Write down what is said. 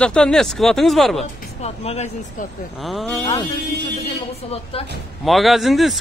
Жактан эмне, складыңыз барбы? Склад, магазин склады. Анда өзүнчө бирдеме кылса болот да. Магазиндин.